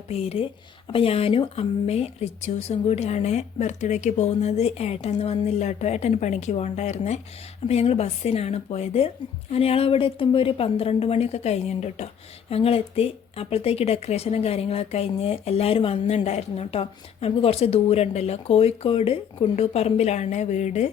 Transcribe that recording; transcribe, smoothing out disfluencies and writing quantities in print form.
പേര്. അപ്പോൾ ഞാനും അമ്മയും റിച്ചൂസും കൂടിയാണ് ബർത്ത്ഡേക്ക് പോകുന്നത്. ഏട്ടൻ വന്നില്ല കേട്ടോ, ഏട്ടന് പണിക്ക് പോകണ്ടായിരുന്നേ. അപ്പോൾ ഞങ്ങൾ ബസ്സിനാണ് പോയത്. അങ്ങനെ ഞങ്ങളവിടെ എത്തുമ്പോൾ ഒരു 12 മണിയൊക്കെ കഴിഞ്ഞിട്ടുണ്ട് കേട്ടോ. ഞങ്ങളെത്തി. അപ്പോഴത്തേക്ക് ഡെക്കറേഷനും കാര്യങ്ങളൊക്കെ കഴിഞ്ഞ് എല്ലാവരും വന്നിട്ടുണ്ടായിരുന്നു കേട്ടോ. നമുക്ക് കുറച്ച് ദൂരം ഉണ്ടല്ലോ, കോഴിക്കോട് കുണ്ടൂപ്പറമ്പിലാണ് വീട്.